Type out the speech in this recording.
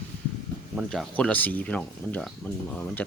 มันจะคนละสีพี่น้องมันจะ